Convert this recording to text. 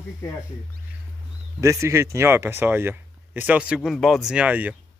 O que que é aqui? Desse jeitinho, ó, pessoal, aí, ó. Esse é o segundo baldezinho aí, ó.